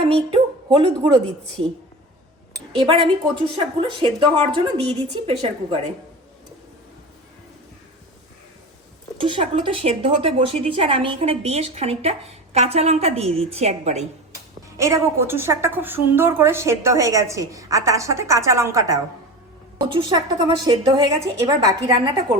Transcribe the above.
আমি একটু হলুদ গুঁড়ো দিচ্ছি। এবার আমি কচুর শাকগুলো সেদ্ধ হওয়ার জন্য দিয়ে দিচ্ছি প্রেশার কুকারে। কচুর শাকগুলো তো সেদ্ধ হতে বসিয়ে দিচ্ছি, আর আমি এখানে বেশ খানিকটা কাঁচা লঙ্কা দিয়ে দিচ্ছি একবারেই। এই দেখো কচুর শাকটা খুব সুন্দর করে সেদ্ধ হয়ে গেছে, আর তার সাথে কাঁচা লঙ্কাটাও। কচুর শাকটা তো আমার সেদ্ধ হয়ে গেছে, এবার বাকি রান্নাটা করব।